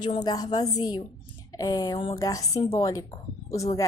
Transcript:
De um lugar vazio, é um lugar simbólico. Os lugares.